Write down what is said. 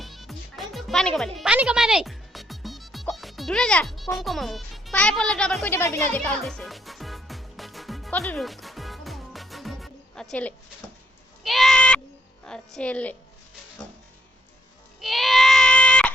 পানি কমাই, পানি কমাই নেই, দূরে যা, কম কমামু। পায়ে পড়লে তো আবার কইতে পারবি না যে কাউন দিছে। কতটুক? আর ছেলে, আর ছেলে।